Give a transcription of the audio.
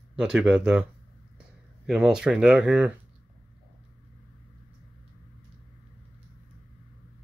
Not too bad though. Get them all straightened out here.